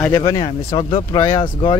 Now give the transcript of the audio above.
अहिले पनि हामीले सक्दो प्रयास।